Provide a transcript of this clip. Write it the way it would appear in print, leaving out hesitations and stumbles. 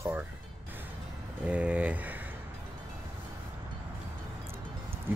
Car. And you